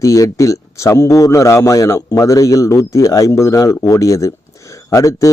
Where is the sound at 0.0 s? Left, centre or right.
Left.